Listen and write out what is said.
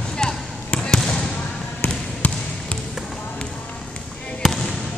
Check. Very good.